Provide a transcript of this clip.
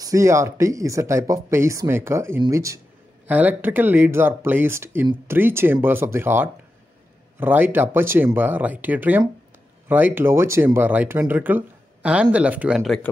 CRT is a type of pacemaker in which electrical leads are placed in three chambers of the heart: right upper chamber, right atrium, right lower chamber, right ventricle, and the left ventricle.